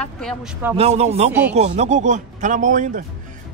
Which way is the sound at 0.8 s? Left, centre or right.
Right.